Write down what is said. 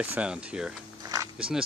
I found here. Isn't this